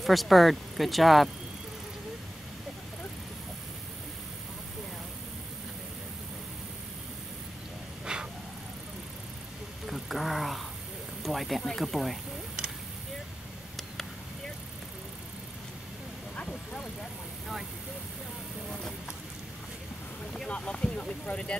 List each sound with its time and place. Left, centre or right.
0.0 s speech: centre
8.0 s vehicle: centre
9.8 s vehicle: centre
11.2 s a sound: centre
11.6 s speech: centre
20.3 s vehicle: centre